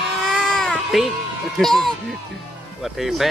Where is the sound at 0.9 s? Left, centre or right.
Centre.